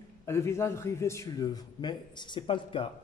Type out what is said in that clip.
A le visage rivé sur l'œuvre, mais ce n'est pas le cas.